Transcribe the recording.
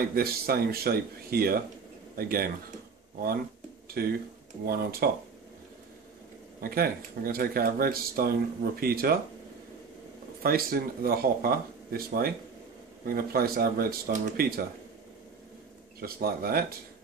Make this same shape here again. 1, 2, 1 on top. Okay, we're going to take our redstone repeater, facing the hopper this way. We're going to place our redstone repeater just like that.